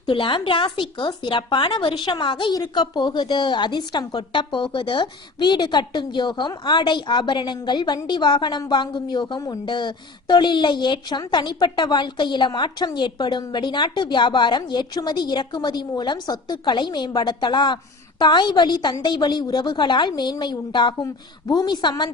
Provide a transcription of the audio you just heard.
துலாம் ராசிக்கு சிறப்பான வருஷமாக இருக்க போகுது. அதிர்ஷ்டம் கொட்ட போகுது. வீடு கட்டும் யோகம், ஆடை ஆபரணங்கள், வண்டி வாகனம் வாங்கும் யோகம் உண்டு. தொழில ஏற்றம், தனிப்பட்ட வாழ்க்கையில மாற்றம் ஏற்படும். வெளிநாட்டு வியாபாரம், ஏற்றுமதி இறக்குமதி மூலம் சொத்துக்களை மேம்படுத்தலாம். தாய் வழி தந்தை வழி உறவுகளால் மேன்மை உண்டாகும். பூமி சம்பந்த